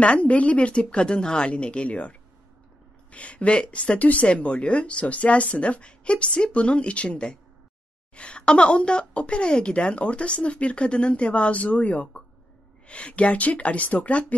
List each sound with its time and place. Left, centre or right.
0.0 s speech: left